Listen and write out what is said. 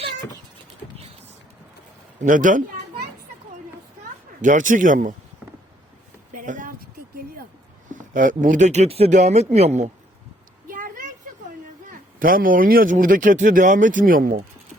Neden? Yerden yüksek oynuyoruz, tamam mı? Gerçekten mi? Belediye artık tek geliyor. Buradaki ötüse devam etmiyor mu? Yerden yüksek oynuyoruz ha. Tamam oynuyoruz. Buradaki ötüse devam etmiyor mu?